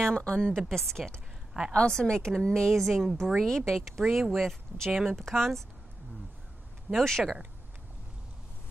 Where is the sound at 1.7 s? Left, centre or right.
Centre.